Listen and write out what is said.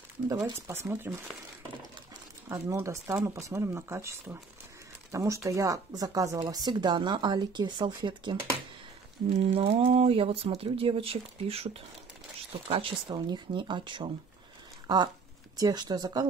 Ну, давайте посмотрим. Одно достану, посмотрим на качество. Потому что я заказывала всегда на Алике салфетки. Но я вот смотрю, девочек пишут, что качество у них ни о чем. А те, что я заказывала,